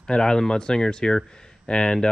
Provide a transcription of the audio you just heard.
at Island Mudslingers here, and